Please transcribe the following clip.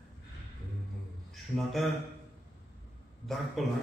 Shunaqa dard bilan.